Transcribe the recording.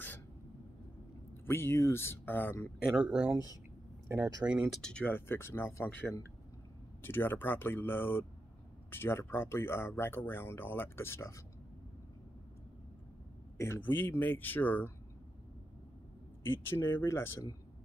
We use inert rounds in our training to teach you how to fix a malfunction, teach you how to properly load, teach you how to properly rack around, all that good stuff. And we make sure each and every lesson